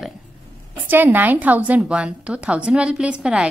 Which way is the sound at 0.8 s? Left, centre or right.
Right.